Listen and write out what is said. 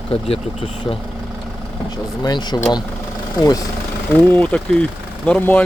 Де тут усе? Зараз зменшу вам. Ось. О, такий нормальний.